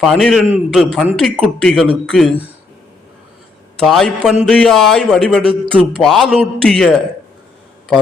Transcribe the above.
12 பன்றிக்குட்டிகளுக்கு தாய்ப்பன்றியாய் வடிவெடுத்து பாலூட்டிய.